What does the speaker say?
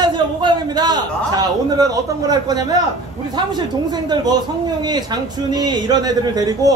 안녕하세요, 모과형입니다. 자, 오늘은 어떤 걸 할 거냐면 우리 사무실 동생들 뭐 성룡이, 장춘이 이런 애들을 데리고